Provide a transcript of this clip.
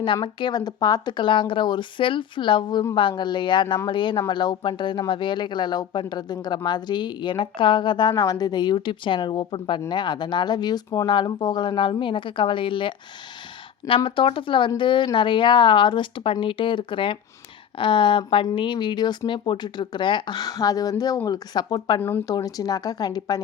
நமக்கே வந்து பார்த்துக்கலாங்கிற ஒரு செல்ஃப் லவ்வும்பாங்க இல்லையா? நம்மளையே நம்ம லவ் பண்ணுறது, நம்ம வேலைகளை லவ் பண்ணுறதுங்கிற மாதிரி எனக்காக தான் நான் வந்து இந்த YouTube channel open பண்ணேன். அதனால் வியூஸ் போனாலும் போகலைனாலும் எனக்கு கவலை இல்லை. நம்ம தோட்டத்தில் வந்து நிறையா ஹார்வெஸ்ட் பண்ணிகிட்டே இருக்கிறேன். பண்ணி வீடியோஸுமே போட்டுட்ருக்கிறேன். அது வந்து உங்களுக்கு சப்போர்ட் பண்ணணுன்னு தோணுச்சுனாக்கா கண்டிப்பாக.